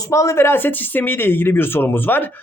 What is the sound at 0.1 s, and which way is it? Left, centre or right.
Speech, left.